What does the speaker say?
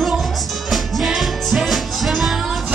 Rooms, yeah, take your